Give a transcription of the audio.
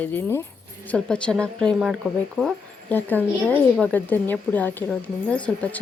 ಇದ್ದೀನಿ. ಸ್ವಲ್ಪ ಚೆನ್ನಾಗಿ ಫ್ರೈ ಮಾಡ್ಕೋಬೇಕು, ಯಾಕಂದರೆ ಇವಾಗ ಧನಿಯಾ ಪುಡಿ ಹಾಕಿರೋದ್ರಿಂದ ಸ್ವಲ್ಪ.